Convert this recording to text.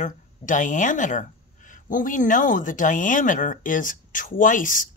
Diameter. Well, we know the diameter is twice